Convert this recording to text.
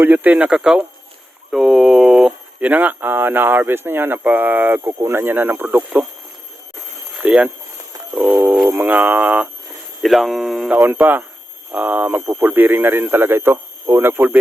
W10 na kakao. So, yun na nga, na-harvest na niya, napagkukunan niya na ng produkto. So, yan. So, mga ilang taon pa, magpo-full bearing na rin talaga ito. O nag-full.